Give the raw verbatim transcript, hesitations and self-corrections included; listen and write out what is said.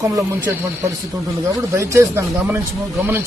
ముంచేటువంటి పరిస్థితి ఉంటుంది. కాబట్టి దయచేసి దాన్ని గమనించ గమనించ.